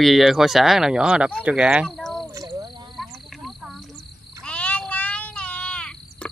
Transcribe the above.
Gì kho xả nào nhỏ đập cho gà ăn.